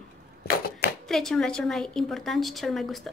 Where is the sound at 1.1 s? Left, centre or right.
Centre.